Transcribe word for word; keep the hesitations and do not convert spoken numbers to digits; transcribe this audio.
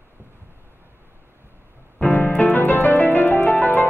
(no speech)